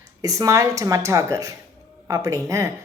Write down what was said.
இஸ்மாயில் டமட்டாகர் அப்படின்னு.